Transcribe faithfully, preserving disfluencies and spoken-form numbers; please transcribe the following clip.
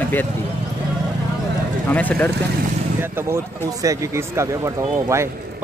भेज दिए। हमें से डरते नहीं। ये तो बहुत खुश है क्योंकि इसका पेपर तो ओ भाई।